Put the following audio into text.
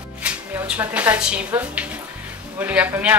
Minha última tentativa. Vou ligar pra minha